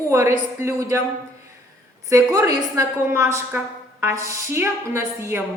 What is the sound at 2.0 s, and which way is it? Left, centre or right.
A woman's voice, right.